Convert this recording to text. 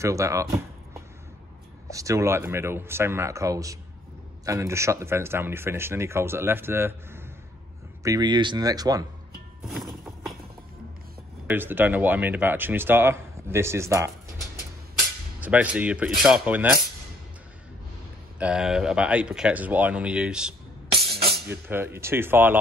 Fill that up. Still light the middle, same amount of coals, and then just shut the vents down when you finish, and any coals that are left there be reused in the next one. Those that don't know what I mean about a chimney starter, this is that. So basically you put your charcoal in there, about 8 briquettes is what I normally use, and then you'd put your 2 fire